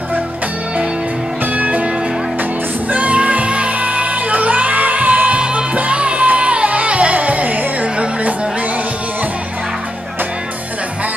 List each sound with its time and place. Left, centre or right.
1.5 s music: right
2.9 s music: right
5.4 s music: right